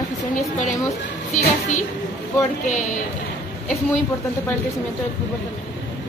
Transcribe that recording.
Afición y esperemos siga así porque es muy importante para el crecimiento del fútbol también.